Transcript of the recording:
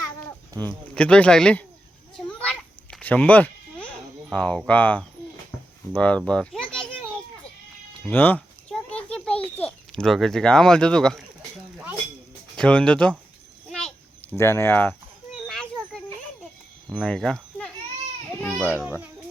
किती पैसे लागले? 100. 100? हो का? बर बर. हं? झोक्याचे काय आम्हाला देतो का? खेळून देतो? नाही. द्या ना यार. नाही का? बर बर.